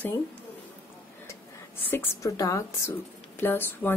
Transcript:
6 products plus 1.